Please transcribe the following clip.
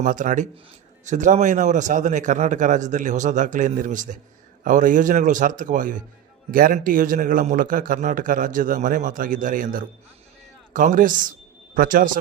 ಮಾತನಾಡಿ, ಸಿದ್ದರಾಮಯ್ಯನವರ ಸಾಧನೆ ಕರ್ನಾಟಕ ರಾಜ್ಯದಲ್ಲಿ ಹೊಸ ದಾಖಲೆಯನ್ನು ನಿರ್ಮಿಸಿದೆ. ಅವರ ಯೋಜನೆಗಳು ಸಾರ್ಥಕವಾಗಿವೆ. ಗ್ಯಾರಂಟಿ ಯೋಜನೆಗಳ ಮೂಲಕ ಕರ್ನಾಟಕ ರಾಜ್ಯದ ಮನೆ ಮಾತಾಗಿದ್ದಾರೆ ಎಂದರು. ಕಾಂಗ್ರೆಸ್ ಪ್ರಚಾರ.